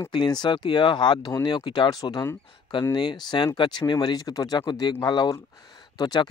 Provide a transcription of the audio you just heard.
Cleanser यह हाथ धोने और कीटाणु शोधन करने, शयन कक्ष में मरीज की त्वचा को देखभाल और त्वचा।